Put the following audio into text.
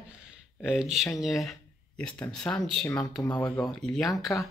Dzisiaj nie jestem sam, dzisiaj mam tu małego Ilianka.